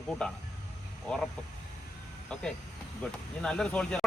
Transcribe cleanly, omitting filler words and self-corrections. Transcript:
കൂട്ടാണ്, ഉറപ്പ്. Okay, good. നീ നല്ലൊരു സോൾജർ.